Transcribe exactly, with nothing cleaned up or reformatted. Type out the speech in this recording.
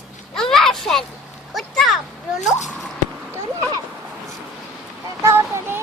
Version. Good job, Bruno. Don't have.